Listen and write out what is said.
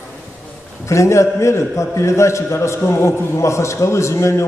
Принять меры по передаче городскому округу Махачкалы земельного